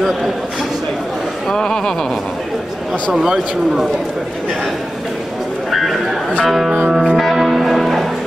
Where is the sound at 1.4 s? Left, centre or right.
Centre.